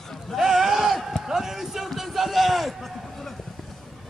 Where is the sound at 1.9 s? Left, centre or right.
Centre.